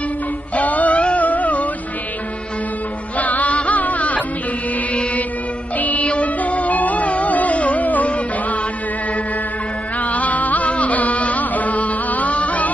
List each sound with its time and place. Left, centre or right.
0.6 s music: left
3.2 s music: left
5.8 s music: left
10.1 s music: left